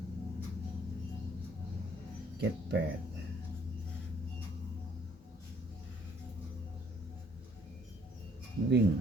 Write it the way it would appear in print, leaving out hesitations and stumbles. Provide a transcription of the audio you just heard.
78 วิ่ง